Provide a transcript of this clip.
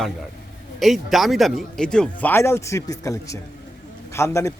এই দামি দামি এই যে viral three piece collection, খানদানি।